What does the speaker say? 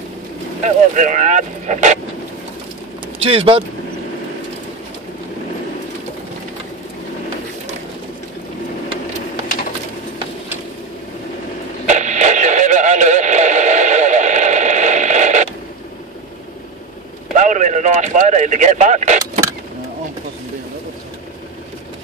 That was hard. Cheers, bud. You should never underestimate the Range Rover. That would have been a nice photo to get, Buck. I'm crossing down the other side.